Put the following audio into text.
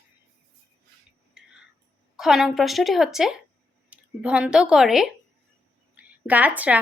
খ নং প্রশ্নটি হচ্ছে, বন্ধ ঘরে গাছ।